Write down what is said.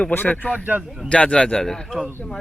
বসে জাজরা জাজরা।